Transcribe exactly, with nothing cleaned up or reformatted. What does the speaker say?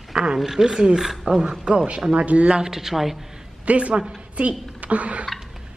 And this is, oh gosh, and I'd love to try this one. See, oh,